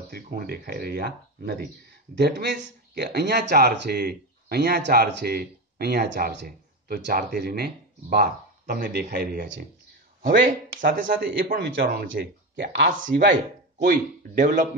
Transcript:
ત્રિકોણ દેખાઈ રહ્યા નથી. That means કે અહીંયા ચાર છે, અહીંયા ચાર છે, અહીંયા ચાર છે, તો 4 તેરીને 12 તમને દેખાઈ રહ્યા છે. હવે સાથે સાથે એ પણ વિચારવાનું છે કે આ સિવાય કોઈ ડેવલપમેન્ટ.